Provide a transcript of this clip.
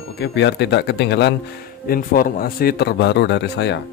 Oke, biar tidak ketinggalan informasi terbaru dari saya.